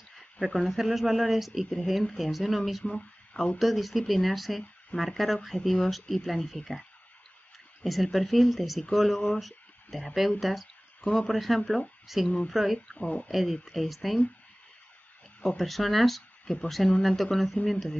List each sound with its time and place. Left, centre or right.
0.2 s a sound: centre
0.7 s speech: centre
2.8 s speech: left
3.5 s speech: centre
10.4 s a sound: centre
11.1 s speech: centre
12.7 s speech: left
13.3 s speech: centre
15.4 s speech: centre